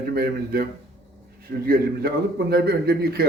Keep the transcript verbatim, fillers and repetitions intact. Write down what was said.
Elimizde süzgecimize alıp bunları bir önce bir yıkayalım.